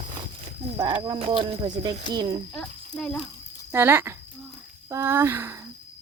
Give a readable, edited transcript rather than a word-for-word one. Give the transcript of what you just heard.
ลำบากลำบนเพื่อจะได้กิน เออได้แล้ว ได้แล้ว ป้า